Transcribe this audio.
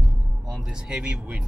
on this heavy wind.